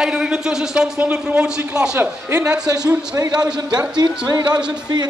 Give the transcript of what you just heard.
In de tussenstand van de promotieklasse in het seizoen 2013-2014.